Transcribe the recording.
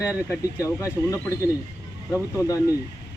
కట్టించే అవకాశం ఉన్నప్పటికీ ప్రభుత్వం దాన్ని